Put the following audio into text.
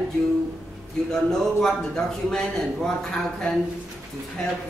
You don't know what the document and what how can to help.